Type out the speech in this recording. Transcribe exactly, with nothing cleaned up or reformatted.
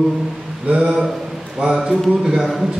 လေဝါကျူတကခု။